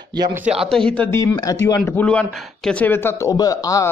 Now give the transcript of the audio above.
යම්කිසි අතහිතදීම් ඇතිවන්නට පුළුවන්. කෙසේ වෙතත් ඔබ